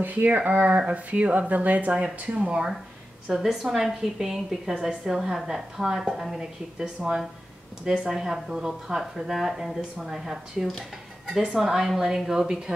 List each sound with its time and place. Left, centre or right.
0.0 s speech: right; by 2.7 s centre
3.3 s speech: centre